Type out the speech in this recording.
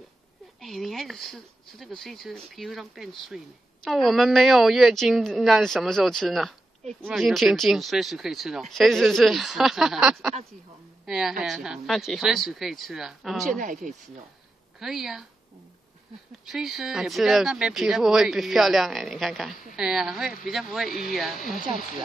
哎，你还是吃这个吃一吃，皮肤都变水呢。那我们没有月经，那什么时候吃呢？已经停经，随时可以吃哦。随时吃。阿吉红。哎呀哎呀，随时可以吃啊。我们现在还可以吃哦。可以啊。随时吃了皮肤会漂亮哎，你看看。哎呀，会比较不会淤啊。这样子啊。